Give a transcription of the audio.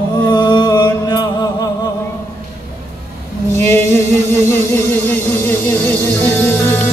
Menangis.